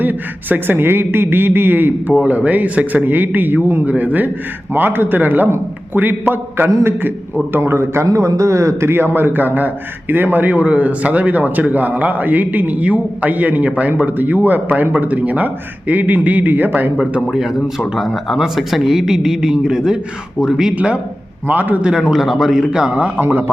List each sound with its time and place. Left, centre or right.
0.0 s speech: right
2.2 s a man's voice: right
3.8 s a man's voice: right
8.9 s a man's voice: right
17.7 s a man's voice: centre
18.0 s a man's voice: centre
20.7 s speech: right
21.4 s a man's voice: right
21.9 s a man's voice: centre
22.9 s speech: right
23.1 s a man's voice: right